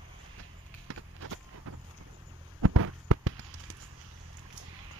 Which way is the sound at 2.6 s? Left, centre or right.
Right.